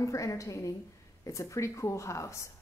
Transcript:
For entertaining. It's a pretty cool house.